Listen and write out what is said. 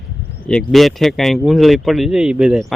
એક બે ઠેકા ગુંજળી પડી જાય એ બધા.